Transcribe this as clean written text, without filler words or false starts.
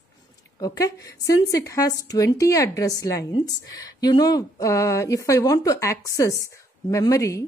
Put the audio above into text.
Okay, since it has 20 address lines, you know, if I want to access memory,